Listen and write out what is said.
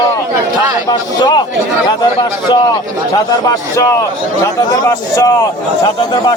7500, 7500, 7500, 7500, 7500।